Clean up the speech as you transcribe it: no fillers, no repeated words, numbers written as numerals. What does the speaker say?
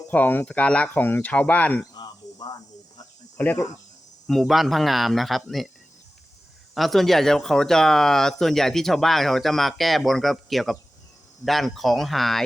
ของสกการะของชาวบ้าน หมู่บ้านหมู่พระ เขาเรียก หมู่บ้านพระงามนะครับนี่ ส่วนใหญ่ที่ชาวบ้านเขาจะมาแก้บนก็เกี่ยวกับ ด้านของหาย